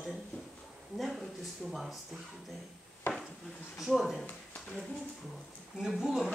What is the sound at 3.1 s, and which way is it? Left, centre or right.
Dishes, left.